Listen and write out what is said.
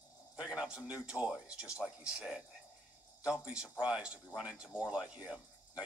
Picking up some new toys, just like he said. Don't be surprised if we run into more like him. Now.